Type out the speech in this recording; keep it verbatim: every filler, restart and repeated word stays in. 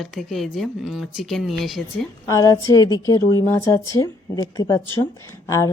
থেকে এই যে চিকেন নিয়ে এসেছে। আর আছে এদিকে রুই মাছ আছে, দেখতে পাচ্ছ। আর।